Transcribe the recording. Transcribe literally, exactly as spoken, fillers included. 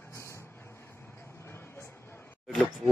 ఇట్లా.